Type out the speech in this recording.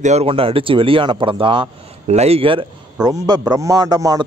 தேவரகொண்டா நடித்து வெளியான படம் தான் லைகர். ரொம்ப பிரம்மாண்டமான.